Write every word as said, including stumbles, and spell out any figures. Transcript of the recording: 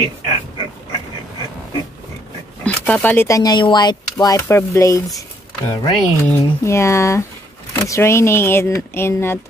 Papalitan niya yung white wiper blades. The rain. Yeah. It's raining in in at.